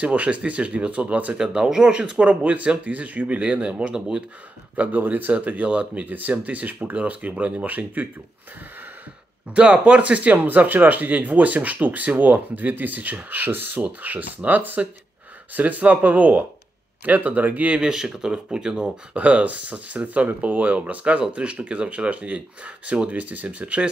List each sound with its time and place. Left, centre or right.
0.0 s speech: right
1.3 s speech: right
2.0 s speech: right
4.7 s speech: right
5.3 s speech: right
6.0 s speech: right
6.3 s speech: right
9.5 s speech: right
14.0 s speech: right
17.8 s speech: centre
19.1 s speech: right